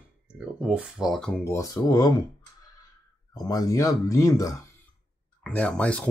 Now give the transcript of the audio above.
Eu não vou falar que eu não gosto, eu amo. É uma linha linda, né? Mais